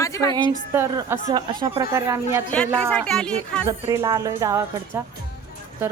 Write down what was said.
Friends, तर अशा प्रकारे आम्ही यात्रेला म्हणजे जत्रेला आलोय गावाकडच्या. तर.